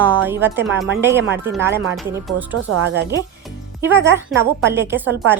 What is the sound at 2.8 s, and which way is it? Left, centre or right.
Speech, right.